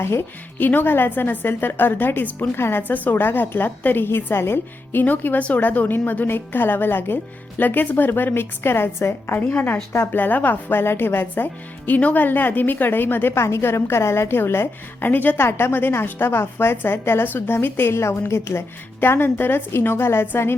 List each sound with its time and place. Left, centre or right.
0.0 s a woman's voice: left
0.6 s a woman's voice: left
2.6 s a woman's voice: left
2.8 s a woman's voice: left
5.0 s a woman's voice: left
10.1 s a woman's voice: left
11.9 s a woman's voice: left
13.6 s a woman's voice: left
15.1 s a woman's voice: left
15.4 s a woman's voice: left
18.9 s a woman's voice: left